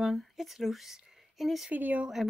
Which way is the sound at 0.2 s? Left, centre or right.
Centre.